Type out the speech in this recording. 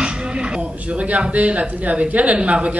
Je regardais la télé avec elle, elle m'a regardé.